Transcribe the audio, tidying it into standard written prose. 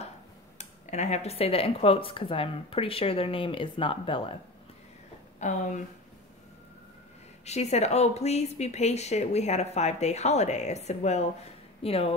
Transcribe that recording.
And I have to say that in quotes because I'm pretty sure their name is not Bella. She said, oh, please be patient. We had a 5-day holiday. I said, well, you know,